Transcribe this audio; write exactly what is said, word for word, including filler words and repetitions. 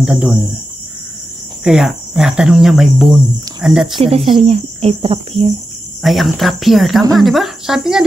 Doon. Kaya, natanong niya may bone. And that's the reason. Diba sabi niya, I trap here. I am trapped here. Tama, di ba? Sabi niya,